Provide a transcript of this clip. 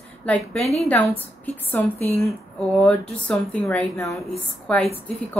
Like bending down to pick something or do something right now is quite difficult.